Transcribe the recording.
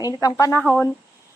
Mainit ang panahon.